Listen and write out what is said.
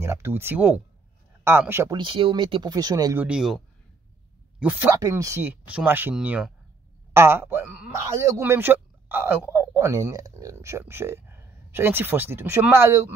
L ap tou tire w. A, monchè, polisye yo mete pwofesyonèl yo deyò. Yo frape misye sou machin li an. A, mare goumen misye. A, ou konnen, misye gen ti fòs li tou. Misye mare.